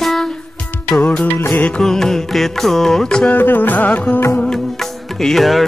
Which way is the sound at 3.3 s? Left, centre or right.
Left.